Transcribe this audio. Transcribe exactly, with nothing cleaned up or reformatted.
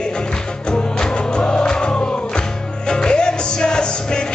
It's just